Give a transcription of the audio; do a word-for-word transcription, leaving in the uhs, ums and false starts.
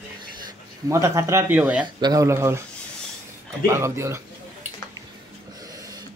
म त खतरा पिरो भयो। ल खाऊ, ल खाऊ, ल पाक दियो ल।